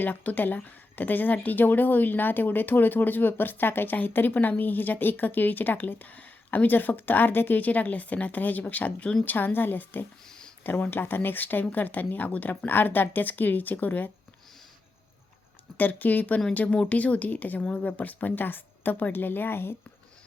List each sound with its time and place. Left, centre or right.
0.0 s speech: left
10.2 s a sound: centre
10.6 s speech: left
15.8 s speech: left